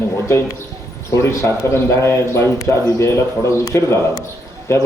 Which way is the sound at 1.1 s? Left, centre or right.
Left.